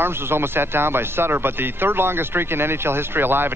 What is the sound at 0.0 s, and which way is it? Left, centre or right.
Speech, right.